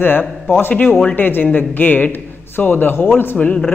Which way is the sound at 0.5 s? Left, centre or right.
Left.